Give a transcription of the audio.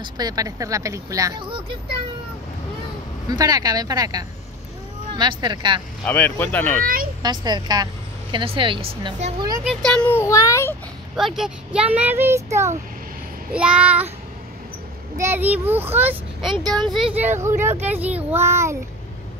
Nos puede parecer la película? Seguro que está Ven para acá, ven para acá. Más cerca. A ver, cuéntanos. Más cerca. Que no se oye si no. Seguro que está muy guay porque ya me he visto la de dibujos, entonces seguro que es igual.